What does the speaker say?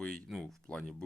Ну, в плані.